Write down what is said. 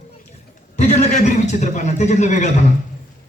त्याच्यातलं काहीतरी विचित्रपणा, त्याच्यातलं वेगळापणा.